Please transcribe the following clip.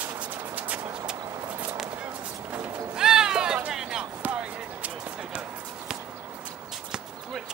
Ah, I ran out. Sorry. Switch.